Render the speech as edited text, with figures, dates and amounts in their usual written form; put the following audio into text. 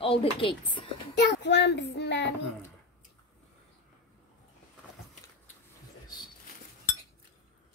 All the cakes. The crumbs, Mommy. This.